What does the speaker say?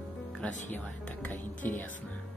Красивая такая, интересная.